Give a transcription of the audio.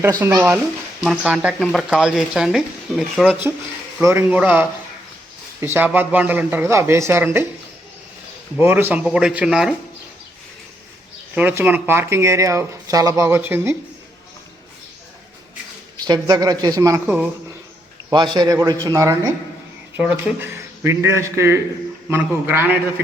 Interest ఉన్న వాళ్ళు మన contact number call చేయొచ్చండి. మీరు చూడొచ్చు, ఫ్లోరింగ్ కూడా ఈ షాబాద్ బండలు అంటారు కదా, అవి వేశారండి. బోరు సంపు కూడా ఇచ్చున్నారు. చూడొచ్చు, మనకు పార్కింగ్ ఏరియా చాలా బాగా వచ్చింది. స్టెప్ దగ్గర వచ్చేసి మనకు వాష్ ఏరియా కూడా ఇచ్చున్నారండి. చూడొచ్చు, విండోస్కి మనకు గ్రానైట్.